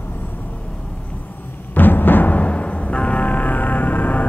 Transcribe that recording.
(no speech)